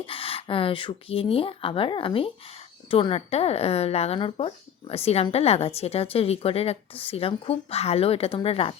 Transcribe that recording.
শুকিয়ে নিয়ে আবার আমি টোনারটা লাগানোর পর সিরামটা লাগাচ্ছি। এটা হচ্ছে রিকর্ডের একটা সিরাম, খুব ভালো। এটা তোমরা রাত।